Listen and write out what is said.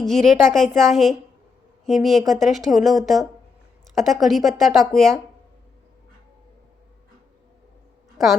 जिरे टाकायचं आहे, हे मी एकत्रच ठेवलं होतं. आता कढीपत्ता टाकूया. कांदा.